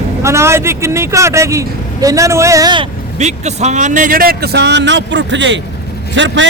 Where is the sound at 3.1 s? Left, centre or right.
Right.